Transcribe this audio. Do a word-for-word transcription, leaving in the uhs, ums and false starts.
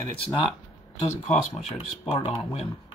And it's not, doesn't cost much. I just bought it on a whim.